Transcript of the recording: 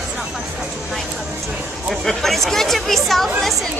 It's not fun to come to a nightclub and drink. But it's good to be selfless and